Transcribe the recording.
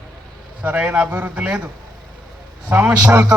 సరైన అభివృద్ధి లేదు, సమస్యలతో.